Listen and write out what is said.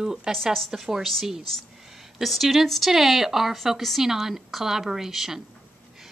Assess the 4 C's. The students today are focusing on collaboration.